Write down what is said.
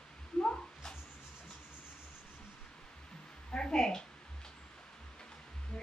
No? Okay.